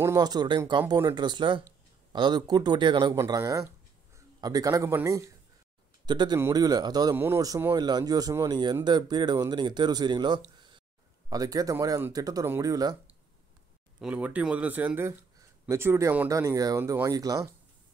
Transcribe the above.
3 மாதத்துக்கு ஒரு time compound இன்ட்ரெஸ்ட்டில், அதாவது கூட்டு வட்டியாக கணக்கு பண்ணுறாங்க. அப்படி கணக்கு பண்ணி திட்டத்தின் முடிவில், அதாவது 3 வருஷமோ இல்லை 5 வருஷமோ நீங்கள் எந்த பீரியடை வந்து நீங்கள் தேர்வு செய்கிறீங்களோ அதுக்கேற்ற மாதிரி அந்த திட்டத்தோட முடிவில் உங்களுக்கு வட்டி முதலும் சேர்ந்து மெச்சூரிட்டி அமௌண்ட்டாக நீங்கள் வந்து வாங்கிக்கலாம்.